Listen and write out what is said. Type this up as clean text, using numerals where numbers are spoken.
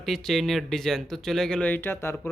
চেইনের design. তো চলে গেল এইটা। তারপরে।